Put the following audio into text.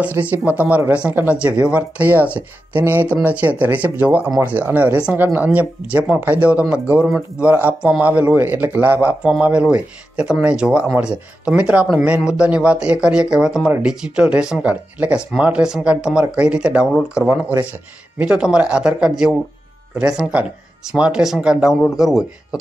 રિસિપ્ટમાં તમારા રેશન કાર્ડના જે વ્યવહાર થયા હશે તેની અહીં તમને છે તે રિસિપ્ટ જોવા મળશે અને રેશન કાર્ડના અન્ય જે પણ ફાયદાઓ તમને ગવર્મેન્ટ દ્વારા આપવામાં આવેલ હોય, એટલે કે લાભ આપવામાં આવેલ હોય, તે તમને જોવા મળશે. તો મિત્રો, આપણે મેઇન મુદ્દાની વાત એ કરીએ કે હવે તમારે digital ration card એટલે કે smart ration card તમારે કઈ રીતે ડાઉનલોડ કરવાનું રહેશે. મિત્રો, તમારે આધાર કાર્ડ જેવું ration card, smart ration card download કરવું હોય તો